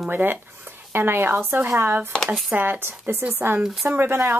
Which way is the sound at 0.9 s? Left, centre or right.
Right.